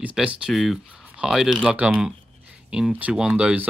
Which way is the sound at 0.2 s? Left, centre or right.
Centre.